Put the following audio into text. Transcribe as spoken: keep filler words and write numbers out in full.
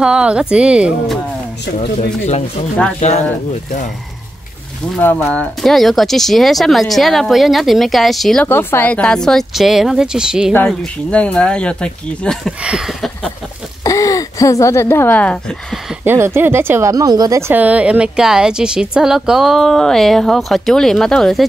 Ho cái gì? Giờ có chỉ xí hết sao mà chế là bây giờ nhớ thì mấy cái xí nó có phải ta错chế không thấy chỉ xí. Ta有xí năng là giờ ta kỹ. Sao được đâu mà giờ đầu tiên để chờ vào mong cô để chờ em mấy cái chỉ xí cho nó có họ chú liền mà tao.